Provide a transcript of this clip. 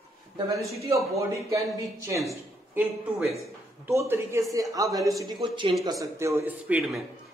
The velocity of body can be changed in two ways. दो तरीके से आप वेलोसिटी को चेंज कर सकते हो स्पीड में।